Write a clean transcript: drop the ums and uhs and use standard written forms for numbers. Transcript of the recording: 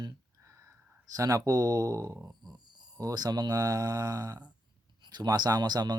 Sana po sa mga sumasama sa mga